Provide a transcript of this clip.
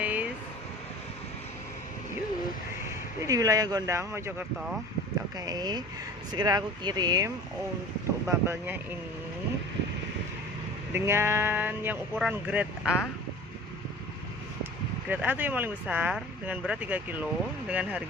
Guys. Yuk. Ini di wilayah Gondang, Mojokerto. Oke, segera aku kirim untuk bubble-nya ini dengan yang ukuran grade A. Grade A itu yang paling besar dengan berat 3 kilo dengan harga